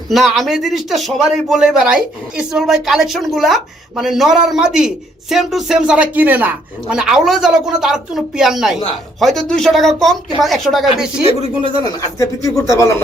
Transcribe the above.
না, আমি এই জিনিসটা সবারই বলে বেড়াই, ইসমাইল ভাই কালেকশন গুলা মানে নর আর মাদি same to same যারা কিনে না, মানে আউলো জালো কোনো তার কোনো পিয়ার নাই, না। হয়তো 200 টাকা কম কিংবা 100 টাকা বেশি। আমি চিন্তা করি কোনটা জানেন, আজকে বিক্রি করতে পারলাম না।